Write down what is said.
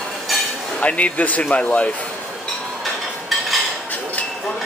I need this in my life.